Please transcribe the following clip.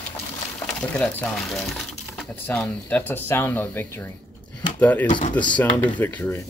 Look at that sound, guys. That sound, that's a sound of victory. That is the sound of victory.